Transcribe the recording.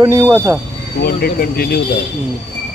नहीं हुआ था। 200 कंटिन्यू था।